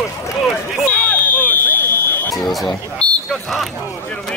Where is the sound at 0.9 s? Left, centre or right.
Centre.